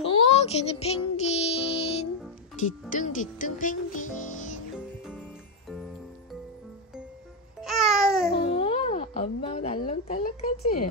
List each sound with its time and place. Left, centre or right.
0.0 s music: centre
2.9 s speech: left
7.6 s babbling: centre
8.4 s a sound: centre
10.6 s speech: left